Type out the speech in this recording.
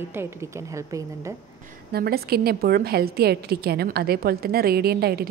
ആയിട്ടിരിക്കാൻ help ചെയ്യുന്നുണ്ട്. നമ്മുടെ skin എപ്പോഴും ഹെൽത്തി ആയിട്ടിരിക്കാനും അതേപോലെ തന്നെ റേഡിയന്റ്.